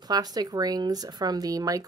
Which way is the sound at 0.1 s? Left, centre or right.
Right.